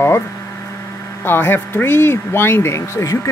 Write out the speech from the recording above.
Have three windings. As you can